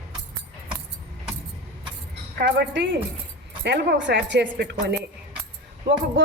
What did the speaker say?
కాబట్టి నెలకు ఒకసారి చేసి పెట్టుకొని ఒక.